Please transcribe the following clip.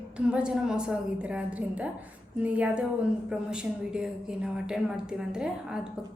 ತುಂಬ ಜನ ಮೋಸ ಹೋಗಿದ್ದಾರೆ. ಆದ್ದರಿಂದ ಯಾವುದೇ ಒಂದು ಪ್ರಮೋಷನ್ ವೀಡಿಯೋಗೆ ನಾವು ಅಟೆಂಡ್ ಮಾಡ್ತೀವಂದರೆ ಅದು.